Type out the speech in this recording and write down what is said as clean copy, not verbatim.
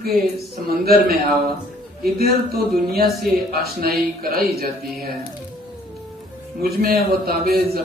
के समंदर में आ, इधर तो दुनिया से आशनाई कराई जाती है। मुझ में वो ताबे।